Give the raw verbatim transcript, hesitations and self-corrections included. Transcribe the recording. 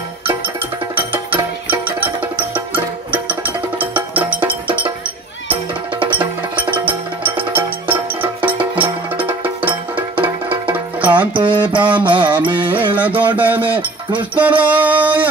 ಕಾಂತೆ Bama ಮೇಳದೊಡನೆ Krishnaraya.